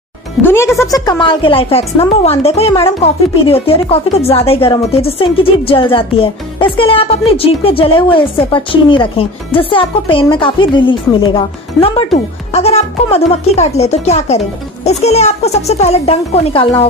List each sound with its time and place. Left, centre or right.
0.4 s speech: centre; by 16.6 s left